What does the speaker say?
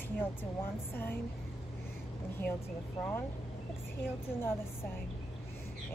Heel to one side, inhale to the front, exhale to another side.